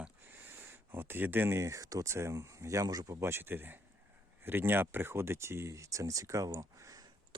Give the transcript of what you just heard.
От єдиний, хто це я можу побачити. Рідня приходить, і це не цікаво.